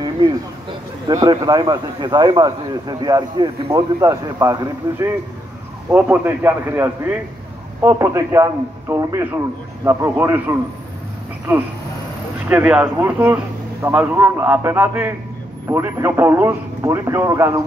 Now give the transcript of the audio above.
Εμείς δεν πρέπει να είμαστε και θα είμαστε σε διαρκή ετοιμότητα, σε επαγρύπνηση, όποτε και αν χρειαστεί, όποτε και αν τολμήσουν να προχωρήσουν στους σχεδιασμούς τους, θα μας βρουν απέναντι πολύ πιο πολλούς, πολύ πιο οργανωμένους.